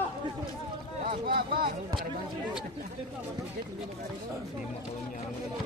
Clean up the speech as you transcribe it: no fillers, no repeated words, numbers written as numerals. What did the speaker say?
Wag, wag, wag. Hindi makulong niya.